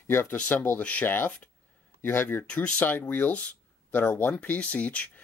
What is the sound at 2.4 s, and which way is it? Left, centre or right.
Speech, centre.